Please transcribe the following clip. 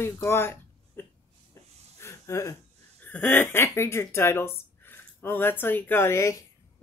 You got? Read your titles. Oh, that's all you got, eh?